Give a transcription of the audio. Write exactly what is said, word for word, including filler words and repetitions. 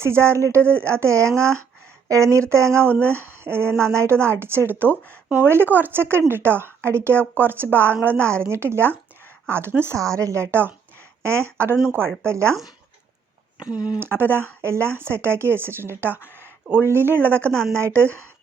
ജാറിലിട്ടത് ആ തേങ്ങ, ഇളനീർ തേങ്ങ ഒന്ന് നന്നായിട്ടൊന്ന് അടിച്ചെടുത്തു. മുകളിൽ കുറച്ചൊക്കെ ഉണ്ട് കേട്ടോ, അടിക്കുക കുറച്ച് ഭാഗങ്ങളൊന്നും അരഞ്ഞിട്ടില്ല, അതൊന്നും സാരമില്ല കേട്ടോ. ഏ അതൊന്നും കുഴപ്പമില്ല. അപ്പോൾ ഇതാ എല്ലാം സെറ്റാക്കി വെച്ചിട്ടുണ്ട് കേട്ടോ. ഉള്ളിലുള്ളതൊക്കെ നന്നായിട്ട്.